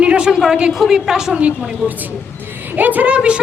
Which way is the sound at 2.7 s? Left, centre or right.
Right.